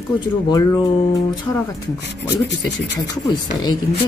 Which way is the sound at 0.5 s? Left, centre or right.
Centre.